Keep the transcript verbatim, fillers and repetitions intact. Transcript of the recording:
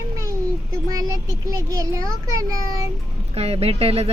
नाही, तुम्हाला तिकडे गेलो कलन. काय भेटायला?